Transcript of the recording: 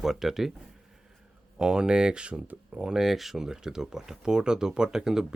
দোপাট্টাটি অনেক সুন্দর, অনেক সুন্দর একটি দোপাট্টা। পুরোটা দোপাট্টা কিন্তু।